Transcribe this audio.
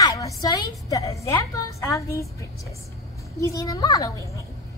I will show you the examples of these bridges using the model we made.